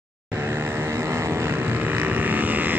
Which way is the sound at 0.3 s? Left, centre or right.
Right.